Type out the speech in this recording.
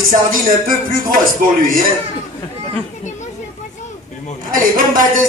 Sardines un peu plus grosses pour lui, hein. Allez, bomba.